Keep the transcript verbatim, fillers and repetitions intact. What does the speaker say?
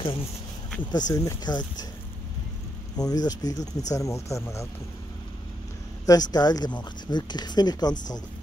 Eine Persönlichkeit, die man widerspiegelt mit seinem Oldtimer-Auto. Das ist geil gemacht, wirklich, finde ich ganz toll.